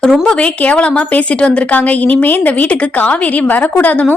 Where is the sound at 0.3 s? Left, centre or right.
Centre.